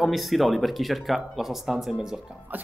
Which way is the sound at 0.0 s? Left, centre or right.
Centre.